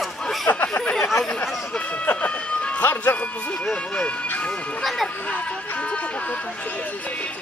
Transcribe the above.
Алдын ашып. Қарын жарқырап тұрсың. Былай.